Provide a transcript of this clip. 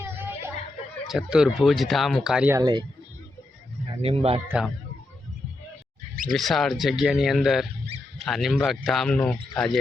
ચતુર્ભુજ ધામ કાર્યાલય, નિંબાર્ક ધામ. વિશાળ જગ્યાની અંદર આ નિંબાર્ક ધામનું આજે.